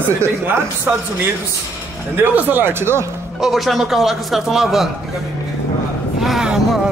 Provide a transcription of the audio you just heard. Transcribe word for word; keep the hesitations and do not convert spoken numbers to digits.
Você vem lá dos Estados Unidos, entendeu? Cadê o celular? Te dou? Ô, vou tirar meu carro lá que os caras estão lavando. Ah, mano.